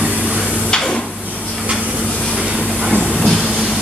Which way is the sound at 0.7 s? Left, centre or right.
Centre.